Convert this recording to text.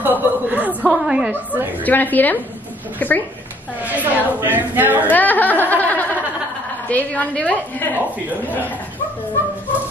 Oh my gosh. Do you want to feed him, Capri? No. No. Dave, you want to do it? I'll feed him, yeah.